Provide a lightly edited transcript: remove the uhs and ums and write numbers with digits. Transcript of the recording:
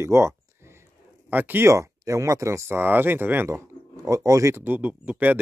Ó. Aqui, ó, é uma trançagem, tá vendo? Ó, ó o jeito do pé